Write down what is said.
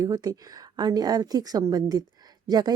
होते आणि आर्थिक संबंधित ज्या काही.